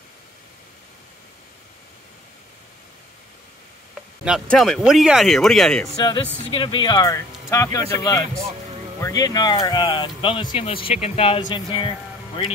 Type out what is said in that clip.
Now tell me, what do you got here? What do you got here? So this is gonna be our Taco Deluxe. We're getting our boneless, skinless chicken thighs in here. We're gonna